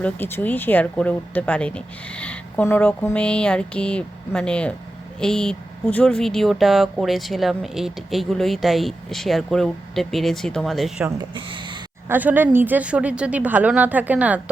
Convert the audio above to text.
কিছুই শেয়ার করে উঠতে পারিনি কোনো রকমেই আর কি। মানে এই পুজোর ভিডিওটা করেছিলাম, এইগুলোই তাই শেয়ার করে উঠতে পেরেছি তোমাদের সঙ্গে। আসলে নিজের শরীর যদি ভালো না থাকে না।